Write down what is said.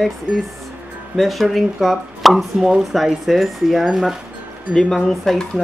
Next is measuring cup in small sizes. Yan, limang size na.